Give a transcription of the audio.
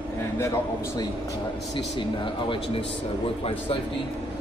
And that obviously assists in OH&S workplace safety.